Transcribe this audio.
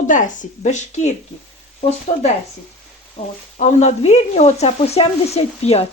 110, без шкірки, по 110. От. А в Надвірні оце по 75.